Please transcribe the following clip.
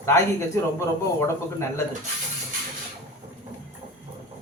ராகி கஞ்சி ரொம்ப ரொம்ப உடம்புக்கு நல்லது.